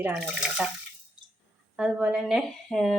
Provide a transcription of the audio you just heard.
ഇടുന്നത് കേട്ടോ. അതുപോലെ തന്നെ.